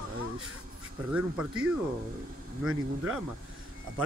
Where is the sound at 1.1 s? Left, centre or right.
Centre.